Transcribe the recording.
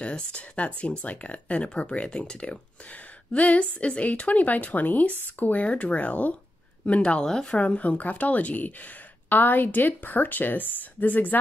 Just that seems like an appropriate thing to do. This is a 20 by 20 square drill mandala from Homecraftology. I did purchase this exact